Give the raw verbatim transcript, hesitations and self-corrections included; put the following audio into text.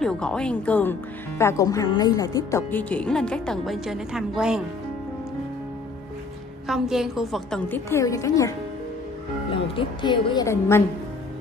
Liệu gỗ An Cường. Và cùng Hằng Ni là tiếp tục di chuyển lên các tầng bên trên để tham quan. Không gian khu vực tầng tiếp theo nha cả nhà. Lầu tiếp theo của gia đình mình.